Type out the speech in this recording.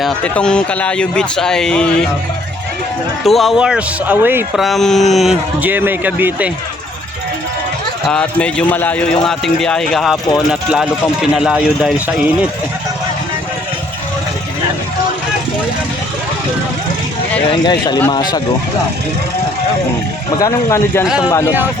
At itong Calayo Beach ay 2 hours away from GMA Cavite. At medyo malayo yung ating biyahe kahapon at lalo pang pinalayo dahil sa init. Ayan guys, alimasag oh. Magkano ang ano dyan itong balot?